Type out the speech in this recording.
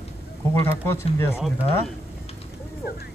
곡을 갖고 준비했습니다.